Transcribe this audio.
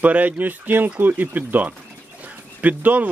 Передню стінку і піддон. Піддон.